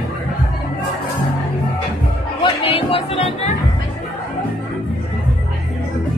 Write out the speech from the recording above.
What name was it under?